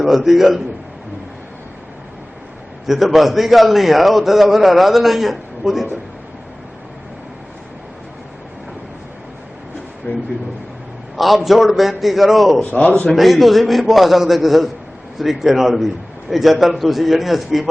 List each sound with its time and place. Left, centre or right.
0.0 s a man's voice: centre
2.8 s a man's voice: centre
10.1 s speech: left
11.2 s a man's voice: centre